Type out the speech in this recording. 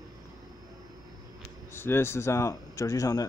10月13号，九剧场的。